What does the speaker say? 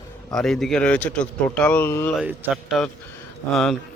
আর এইদিকে রয়েছে টোটাল চারটার।